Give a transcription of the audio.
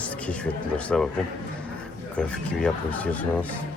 Keşfettim dostlar, bakın. Grafik gibi yapmak istiyorsunuz.